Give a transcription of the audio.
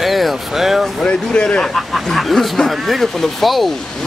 Damn, fam. Where they do that at? This is my nigga from the fold.